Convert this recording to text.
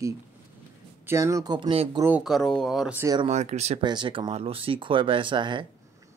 Channel को अपने grow करो और शेयर मार्केट से पैसे कमा लो, सीखो। अब ऐसा है।